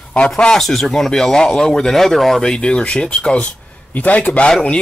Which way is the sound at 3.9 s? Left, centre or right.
Left.